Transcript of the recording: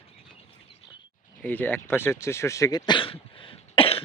এই যে এক পাশে হচ্ছে সর্ষে ক্ষেত।